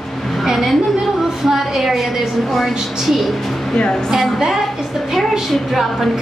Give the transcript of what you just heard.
And in the middle of the flat area, there's an orange T. Yes. And that is the parachute drop on